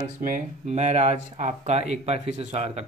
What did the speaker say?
में मैं राज आपका एक बार फिर से स्वागत करता हूँ।